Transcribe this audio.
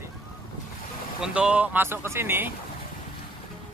Untuk masuk ke sini.